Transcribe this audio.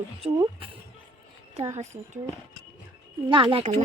Chu. Ta ha si chu. La la ka la.